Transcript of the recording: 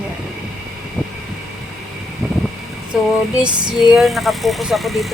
So, this year, nakapokus ako dito.